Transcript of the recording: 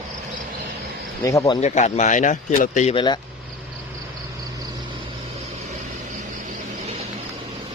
นี่ครับผลบรรยากาศหมายนะที่เราตีไปแล้ว